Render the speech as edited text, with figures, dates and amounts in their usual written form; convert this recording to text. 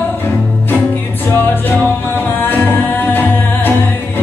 Keep Georgia on my mind.